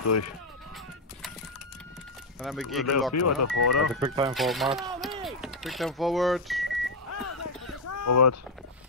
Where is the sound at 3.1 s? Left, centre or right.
Left.